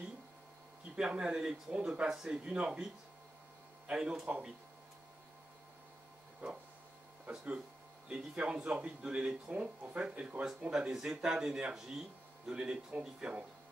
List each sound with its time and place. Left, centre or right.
0.9 s speech: centre
6.4 s a sound: right
7.2 s speech: centre